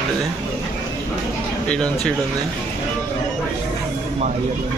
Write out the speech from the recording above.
ఇది ఈడ నుంచి ఈడ ఉంది.